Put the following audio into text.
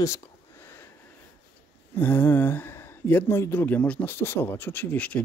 Wszystko. Jedno i drugie można stosować. Oczywiście.